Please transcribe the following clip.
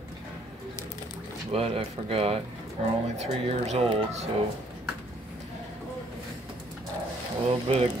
But I forgot. They're only 3 years old, so a little bit of